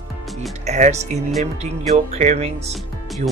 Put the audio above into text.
It aids in limiting your cravings. You